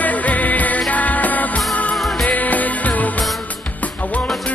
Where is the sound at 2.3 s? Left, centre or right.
Left.